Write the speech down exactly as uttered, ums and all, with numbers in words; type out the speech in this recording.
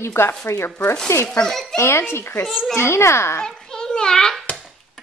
You got for your birthday from Auntie Christina.